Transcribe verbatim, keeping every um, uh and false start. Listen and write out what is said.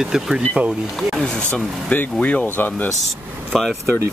Get the pretty pony. These are some big wheels on this five thirty.